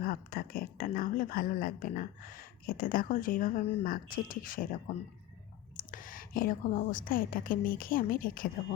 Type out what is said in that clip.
ভাব থাকে একটা, না হলে ভালো লাগবে না খেতে। দেখো যেভাবে আমি মাখছি ঠিক সেরকম, এরকম অবস্থায় এটাকে মেখে আমি রেখে দেবো।